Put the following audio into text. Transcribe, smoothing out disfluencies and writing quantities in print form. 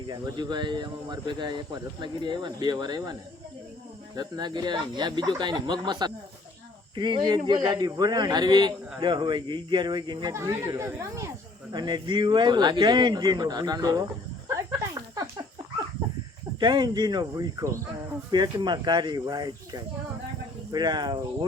વજુભાઈ એમાં મારા ભેગા એકવાર રત્નાગીરી આવ્યા ને, બે વાર આવ્યા ને રત્નાગીરી આવ્યા, ત્યાં બીજું કાંઈ નહીં, મગ મસાલા. ત્રીજે જે ગાડી ભરાણી. આરવી. 10 વાગે, 11 વાગે મેં નીકળ્યો અને દીવ આવ્યો. લાગી 3 દીનો ભૂખો, 3 દીનો ભૂખો, પેટમાં કારી વાઈટ થાય પેલા.